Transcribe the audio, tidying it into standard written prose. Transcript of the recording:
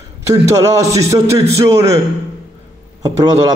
Tenta l'assist, attenzione! Ha provato la